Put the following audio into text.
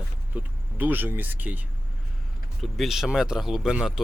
Тут дуже вмісткий. Тут більше метра глибина.